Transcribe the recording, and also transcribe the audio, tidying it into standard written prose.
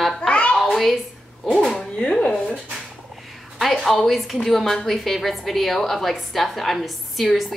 I always, oh yeah. I always can do a monthly favorites video of like stuff that I'm just seriously